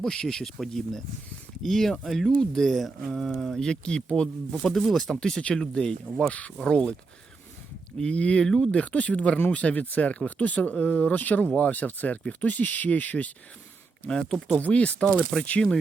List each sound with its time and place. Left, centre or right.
0.0 s speech: centre
4.7 s speech: centre
5.4 s speech: centre
7.9 s speech: left
8.4 s speech: centre
8.7 s speech: left
14.1 s speech: centre
14.6 s speech: left
15.2 s speech: centre